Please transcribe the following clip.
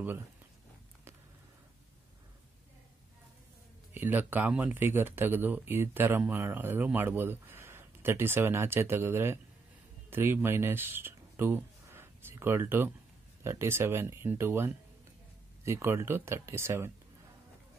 ಇಲ್ಲ common figure ತೆಗೆದು ಈ ಥರ ಮಾಡಿದ್ರು ಮಾಡ್ಬೋದು. 37 ಆಚೆ ತೆಗೆದ್ರೆ 3 minus 2 equal to 37 into 1 equal to 37.